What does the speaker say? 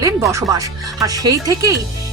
বসবাস। আর সেই থেকেই।